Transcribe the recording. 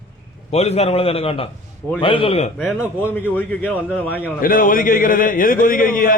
போலீஸ்காரங்களுக்கு எனக்கு வேண்டாம். பதில் சொல்லுங்க. வேணா கோதுமைக்கு ஒதுக்கி வைக்க வந்து வாங்கிக்கலாம். என்ன ஒதுக்கி வைக்கிறது? எதுக்கு ஒதுக்கி வைக்கிறீங்க?